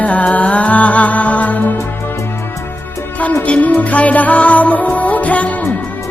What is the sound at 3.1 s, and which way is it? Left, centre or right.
Music, left.